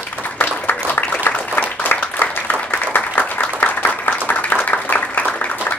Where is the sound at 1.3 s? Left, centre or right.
Left.